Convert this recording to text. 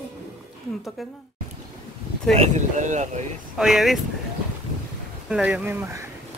No toques nada. Sí. Ahí se le sale la raíz. Oye, ¿viste? La dio mi mamá.